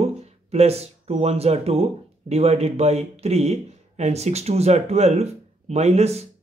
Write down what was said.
Plus 2 ones are 2 divided by 3, and 6 twos are 12 minus